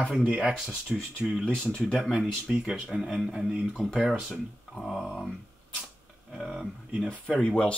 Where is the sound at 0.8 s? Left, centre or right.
Left.